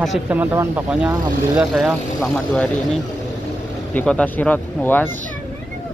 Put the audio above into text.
Asik teman-teman, pokoknya alhamdulillah saya selama 2 hari ini di kota Sirot Muwas.